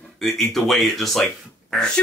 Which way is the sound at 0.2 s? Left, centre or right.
Centre.